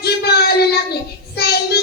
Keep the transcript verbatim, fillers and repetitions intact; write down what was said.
बोलू लागले. सैनिक.